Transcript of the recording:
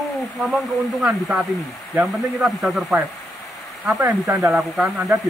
Ngomong keuntungan di saat ini. Yang penting kita bisa survive. Apa yang bisa Anda lakukan? Anda